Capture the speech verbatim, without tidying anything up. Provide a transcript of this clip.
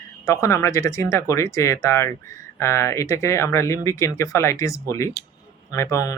তখন আমরা যেটা চিন্তা করি যে তার এটাকে আমরা লিম্বিক এনকেফালাইটিস বলি এবং।